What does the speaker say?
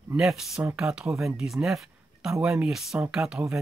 999 3180.